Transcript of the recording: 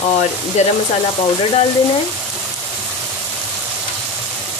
और गरम मसाला पाउडर डाल देना है।